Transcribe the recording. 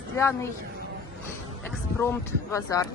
Різдвяний експромт базар.